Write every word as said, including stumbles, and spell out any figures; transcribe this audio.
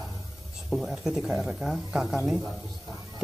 sepuluh R T tiga R K, K K nih.